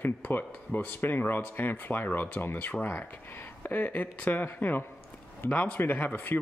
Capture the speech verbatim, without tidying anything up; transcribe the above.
Can put both spinning rods and fly rods on this rack. It, it uh, you know, allows me to have a few.